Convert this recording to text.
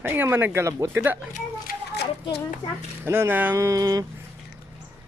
Ay nga man nagkalabot ka da. Parking sa. Ano nang.